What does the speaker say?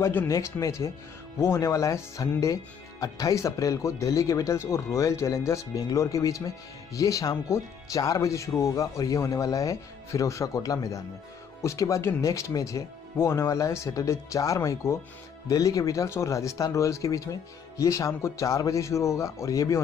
बाद जो next match है वो होने वाला है संडे 28 अप्रैल को दिल्ली कैपिटल्स और रॉयल चैलेंजर्स बेंगलोर के बीच में। ये शाम को 4 बजे शुरू होगा और ये होने वाला है फिरोज शाह कोटला मैदान में। उसके बाद जो नेक्स्ट मैच है वो होने वाला है सैटरडे 4 मई को दिल्ली कैपिटल्स और राजस्थान रॉयल्स के बीच में। ये शाम को 4 बजे शुरू होगा और ये भी।